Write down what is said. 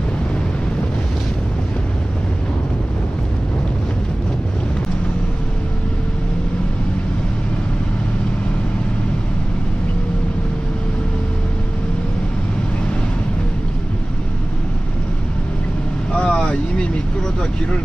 아, 이미 미끄러져 길을.